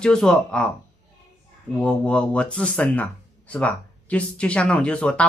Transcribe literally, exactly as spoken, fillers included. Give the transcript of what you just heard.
就是说啊，我我我自身呐，是吧？就是就像那种就是说大。